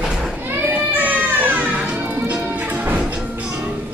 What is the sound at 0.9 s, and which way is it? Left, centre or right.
Music, right.